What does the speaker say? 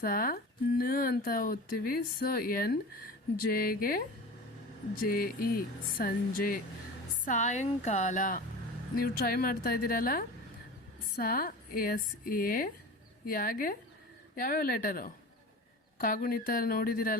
ಸ ನ ಅಂತ ಓದ್ತೀವಿ. ಸೊ ಎನ್, ಜೆಗೆ JE, ಸಂಜೆ. ಸಾಯಂಕಾಲ. ನೀವು ಟ್ರೈ ಮಾಡ್ತಾ ಇದ್ದೀರಲ್ಲ. ಸ SA, ಯಾಗೆ ಯಾವ್ಯಾವ ಲೆಟರು? ಕಾಗುಣಿತ ನೋಡಿದಿರಲ್ಲ.